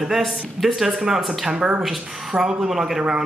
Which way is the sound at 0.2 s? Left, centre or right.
Centre.